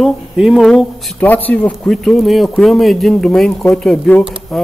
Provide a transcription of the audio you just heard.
е имало ситуации, в които, ако имаме един домейн, който е бил